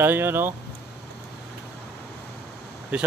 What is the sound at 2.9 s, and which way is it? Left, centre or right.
Speech, centre.